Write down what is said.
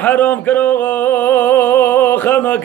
Heram kiro xewna.